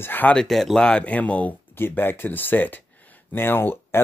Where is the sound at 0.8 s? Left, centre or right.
Left.